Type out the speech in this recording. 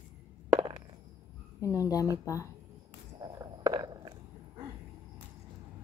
Yun, ang dami pa.